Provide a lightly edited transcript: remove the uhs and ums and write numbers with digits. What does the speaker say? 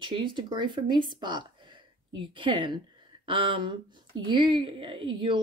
Choose to grow from this, but you can. You'll